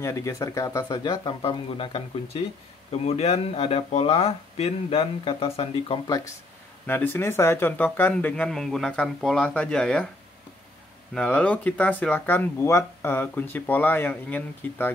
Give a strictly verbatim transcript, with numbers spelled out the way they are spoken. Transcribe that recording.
Hanya digeser ke atas saja tanpa menggunakan kunci. Kemudian ada pola, pin, dan kata sandi kompleks. Nah, di sini saya contohkan dengan menggunakan pola saja ya. Nah, lalu kita silahkan buat uh, kunci pola yang ingin kita